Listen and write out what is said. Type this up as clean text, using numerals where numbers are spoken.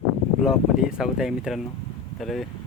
ब्लॉगमध्ये स्वागत आहे मित्रांनो. तर.